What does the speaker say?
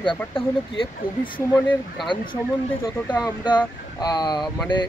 ব্যাপারটা হলো কি, কবির সুমনের গান সম্বন্ধে যতটা আমরা মানে।